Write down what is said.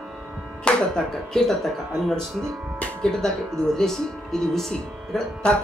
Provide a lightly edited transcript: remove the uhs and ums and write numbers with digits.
కిట తక్క కిట తక్క అని నడుస్తుంది. కిట తక్క ఇది వదిలేసి ఇది ఉసి ఇక్కడ తక్క.